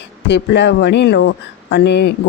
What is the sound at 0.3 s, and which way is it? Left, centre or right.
Speech, left.